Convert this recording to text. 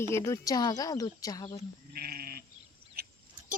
ठीक आहे, दूध चहा का? दूध चहा बनव.